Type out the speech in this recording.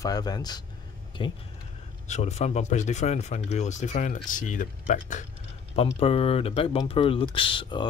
Firevan's. Okay, so the front bumper is different, the front grille is different. Let's see the back bumper. The back bumper looks